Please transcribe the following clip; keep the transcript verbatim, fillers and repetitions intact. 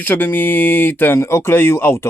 Żeby mi ten okleił auto.